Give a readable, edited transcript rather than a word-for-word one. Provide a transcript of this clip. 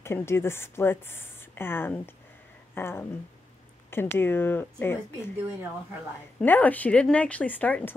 Can do the splits and can do. She must be doing it all her life. No, she didn't actually start until